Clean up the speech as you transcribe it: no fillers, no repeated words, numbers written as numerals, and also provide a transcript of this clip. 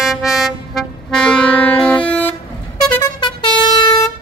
(no speech)